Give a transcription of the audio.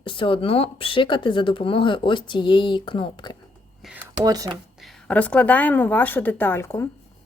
Все одно пшикати за допомогою ось цієї кнопки. Отже, розкладаємо вашу детальку.